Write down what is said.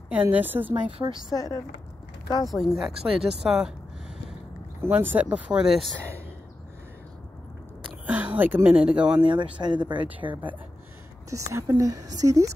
And this is my first set of goslings. Actually, I just saw one set before this like a minute ago on the other side of the bridge here, but just happened to see these.